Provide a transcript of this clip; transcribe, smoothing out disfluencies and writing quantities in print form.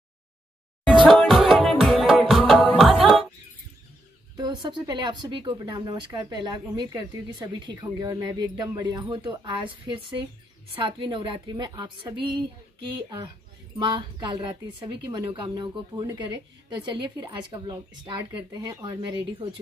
तो सबसे पहले आप सभी को प्रणाम, नमस्कार, पहला उम्मीद करती हूँ कि सभी ठीक होंगे और मैं भी एकदम बढ़िया हूँ। तो आज फिर से सातवीं नवरात्रि में आप सभी की माँ कालरात्रि सभी की मनोकामनाओं को पूर्ण करे। तो चलिए फिर आज का व्लॉग स्टार्ट करते हैं और मैं रेडी हो चुकी।